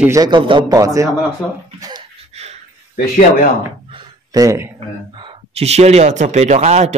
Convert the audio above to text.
Sim saib koj tau pom xwb. Pem siab puas yog? Pem. Tsis siab li os, txog pem rov qab.